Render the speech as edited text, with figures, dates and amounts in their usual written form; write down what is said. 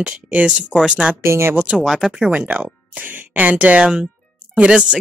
Is, of course, not being able to wipe up your window. And it is